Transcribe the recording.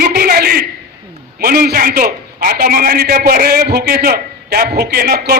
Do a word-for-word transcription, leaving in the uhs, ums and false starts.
लुटून आली म्हणून सांगतो. आता मग आणि त्या परे फुकेच, त्या फुकेनं.